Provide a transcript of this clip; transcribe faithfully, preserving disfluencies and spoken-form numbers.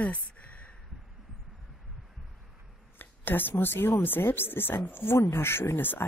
Das Museum selbst ist ein wunderschönes.